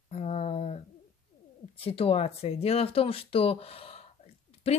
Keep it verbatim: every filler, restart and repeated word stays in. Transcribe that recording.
э, ситуации. Дело в том, что в